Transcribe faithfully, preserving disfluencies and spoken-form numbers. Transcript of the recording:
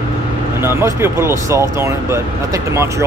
And uh, most people put a little salt on it, but I think the Montreal